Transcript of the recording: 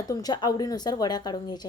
तुमच्या आवडीनुसार वड्या काढून घ्यायच्या.